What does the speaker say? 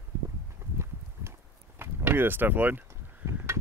Look at this stuff, Lloyd.